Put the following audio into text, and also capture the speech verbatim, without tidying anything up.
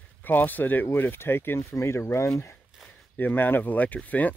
Cost that it would have taken for me to run the amount of electric fence.